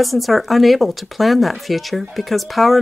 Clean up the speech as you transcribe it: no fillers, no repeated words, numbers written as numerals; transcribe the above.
Peasants are unable to plan that future because power